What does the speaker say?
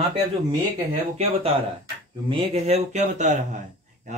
यहाँ पे अब जो मेक है वो क्या बता रहा है, जो मेक है वो क्या बता रहा है?